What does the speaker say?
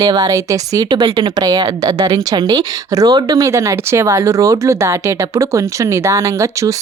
వారైతే సీటు బెల్ట్ని ధరించండి. రోడ్డు మీద నడిచే వాళ్ళు రోడ్లు దాటేటప్పుడు కొంచెం నిదానంగా.